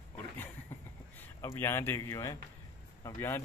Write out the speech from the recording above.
और अब यहाँ देखियो है, अब यहाँ।